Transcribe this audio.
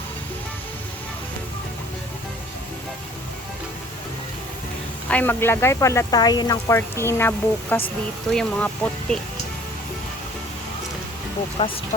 Ay, maglagay pala tayo ng kortina bukas dito, yung mga puti. Bukas pa.